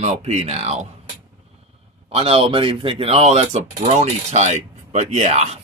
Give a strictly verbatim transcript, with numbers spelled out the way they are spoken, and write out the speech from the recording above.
L P now. I know many of you thinking, oh, that's a brony type, but yeah.